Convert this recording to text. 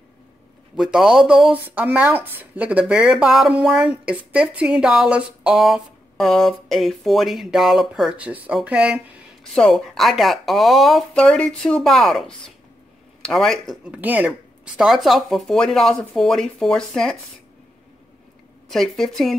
With all those amounts, look at the very bottom one, it's $15 off of a $40 purchase, okay? So I got all 32 bottles. All right, again, it starts off for $40.44. Take $15.